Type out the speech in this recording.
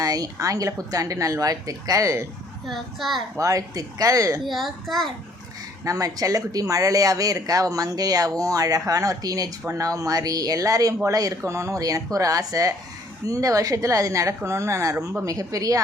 ஆங்கில புத்தாண்டு நல்வாழ்த்துக்கள். வாழ்த்துக்கள். நம்ம செல்லக்குட்டி மழலையாகவே இருக்கா. அவள் மங்கையாகவும் அழகான ஒரு டீனேஜ் பொண்ணாகவும் மாறி எல்லாரையும் போல் இருக்கணும்னு எனக்கு ஒரு ஆசை. இந்த வருஷத்தில் அது நடக்கணும்னு நான் ரொம்ப மிகப்பெரிய.